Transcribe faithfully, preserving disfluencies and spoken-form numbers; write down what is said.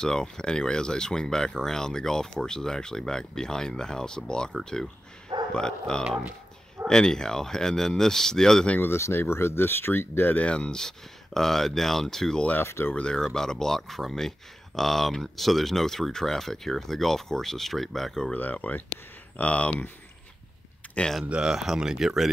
So anyway, as I swing back around, the golf course is actually back behind the house a block or two. But um, anyhow, and then this, the other thing with this neighborhood, this street dead ends uh, down to the left over there about a block from me. Um, so there's no through traffic here. The golf course is straight back over that way. Um, and uh, I'm gonna get ready.